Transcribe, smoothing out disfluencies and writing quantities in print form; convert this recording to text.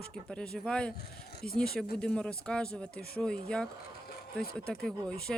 Трошки переживає. Пізніше будемо розказувати, що і як. Тобто отакого. І ще.